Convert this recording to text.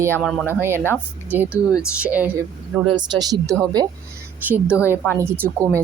আমার মনে হয় এনাফ, যেহেতু নুডলসটা সিদ্ধ হবে, সিদ্ধ হয়ে পানি কিছু কমে।